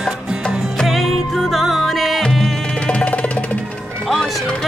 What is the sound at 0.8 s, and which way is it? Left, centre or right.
Music, centre.